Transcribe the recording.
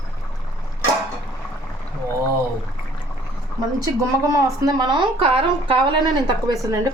మంచి గుమ్మగుమ్మ వస్తుంది. మనం కారం కావాలనే నేను తక్కువ వేసానండి.